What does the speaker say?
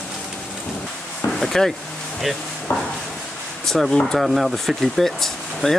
Okay. Yeah. So we're all done now, the fiddly bit. But yeah.